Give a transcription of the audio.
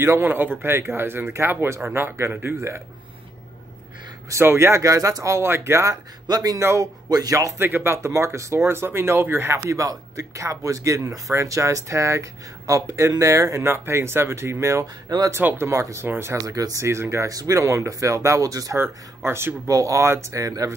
You don't want to overpay, guys, and the Cowboys are not going to do that. So, yeah, guys, that's all I got. Let me know what y'all think about DeMarcus Lawrence. Let me know if you're happy about the Cowboys getting the franchise tag up in there and not paying 17 mil. And let's hope DeMarcus Lawrence has a good season, guys, because we don't want him to fail. That will just hurt our Super Bowl odds and everything.